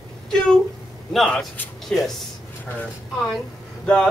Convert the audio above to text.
Do not kiss her. On. The.